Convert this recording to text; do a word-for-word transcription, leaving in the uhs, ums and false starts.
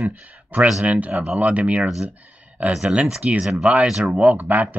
President Volodymyr Zelensky's advisor walked back the